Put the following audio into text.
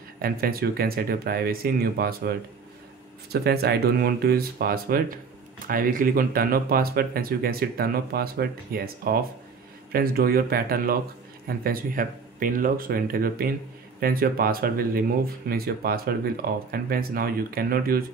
And friends, you can set your privacy, new password. So friends, I don't want to use password. I will click on turn off password. Friends, you can see turn off password, yes, off. Friends, do your pattern lock, and friends, you have pin lock, so enter your pin. Friends, your password will remove, means your password will off. And friends, now you cannot use.